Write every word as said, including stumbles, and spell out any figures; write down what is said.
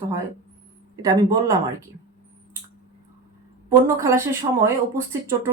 হয়, এটা আমি বললাম আর কি। পণ্য খালাসের সময় উপস্থিত চট্টগ্রাম।